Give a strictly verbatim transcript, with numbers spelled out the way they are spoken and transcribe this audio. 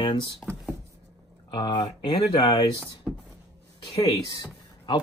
Uh, anodized case. I'll